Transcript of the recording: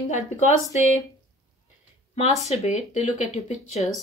That because they masturbate, they look at your pictures.